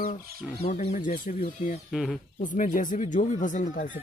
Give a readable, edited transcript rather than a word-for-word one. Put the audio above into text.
Mounting में जैसे भी होती हैं, उसमें जैसे भी जो भी फसल निकाल सकते।